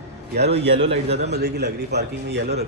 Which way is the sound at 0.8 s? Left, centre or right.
Centre.